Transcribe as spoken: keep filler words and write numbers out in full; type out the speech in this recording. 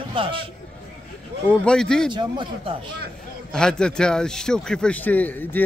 ثلاثة عشر. والبيضين؟ تما ثلاثة عشر. هذا شفتوا كيفاش تيدير.